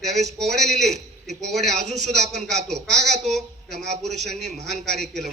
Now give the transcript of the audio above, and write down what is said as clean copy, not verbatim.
त्यावेळेस पोवाडे लिहिले, ते पोवाडे अजून सुद्धा आपण गातो. का गातो? त्या महापुरुषांनी महान कार्य केलं.